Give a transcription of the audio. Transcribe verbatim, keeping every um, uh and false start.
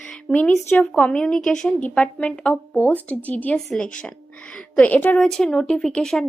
Ministry of Communication, Department of Post, G D S selection. তো এটা রয়েছে notification.